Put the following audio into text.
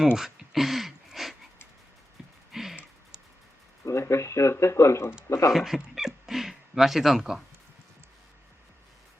Mów. No jakoś się też kończą, naprawdę. Masz jedzonko.